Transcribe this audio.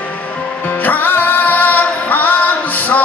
Trying to find the